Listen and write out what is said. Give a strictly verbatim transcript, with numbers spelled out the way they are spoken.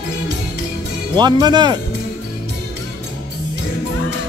One minute.